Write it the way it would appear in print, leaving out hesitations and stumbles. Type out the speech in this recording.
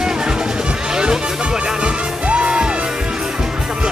เดี๋ยวตำรวจได้แล้ว